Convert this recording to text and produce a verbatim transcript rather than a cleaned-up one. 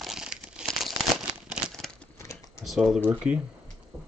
I saw the rookie.